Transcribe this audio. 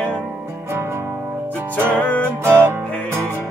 To turn the page.